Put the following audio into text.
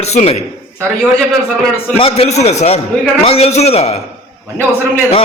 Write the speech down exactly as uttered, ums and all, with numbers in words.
నడుస్తున్నాయి. సార్, ఎవరు చెప్పారు సార్ నడుస్తున్నా? మాకు తెలుసు కదా సార్, మాకు తెలుసు కదా. అవన్నీ అవసరం లేదు.